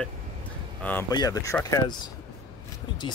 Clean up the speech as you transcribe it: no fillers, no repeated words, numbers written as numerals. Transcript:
But yeah, the truck has pretty decent.